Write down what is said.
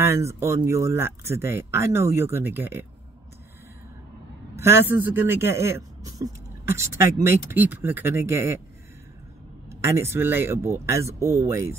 Lands on your lap today. I know you're going to get it. Persons are going to get it. Hashtag main people are going to get it. And it's relatable, as always.